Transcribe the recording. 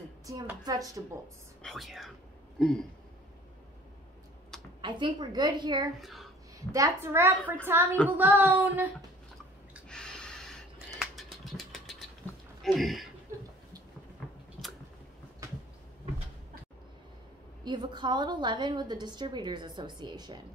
Damn vegetables. Oh, yeah. I think we're good here. That's a wrap for Tommy Milone. You have a call at 11 with the Distributors Association.